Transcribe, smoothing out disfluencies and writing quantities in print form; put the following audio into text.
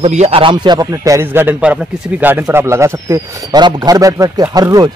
मतलब ये आराम से आप अपने टेरिस गार्डन पर, अपने किसी भी गार्डन पर आप लगा सकते हैं और आप घर बैठ बैठ के हर रोज।